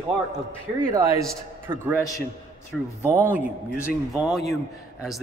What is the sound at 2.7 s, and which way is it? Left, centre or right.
Speech, centre.